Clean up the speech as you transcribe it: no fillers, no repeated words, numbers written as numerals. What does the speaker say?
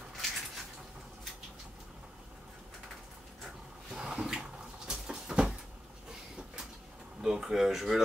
Donc je vais